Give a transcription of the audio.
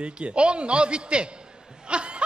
Peki. 10 o bitti.